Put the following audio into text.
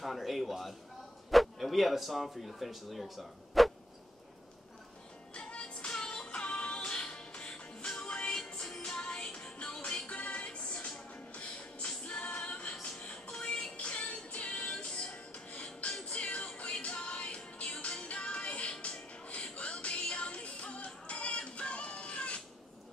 Connor Awad, and we have a song for you to finish the lyrics on. Let's go all the way tonight. No regrets, just love. We can dance until we die. You and I will be young forever.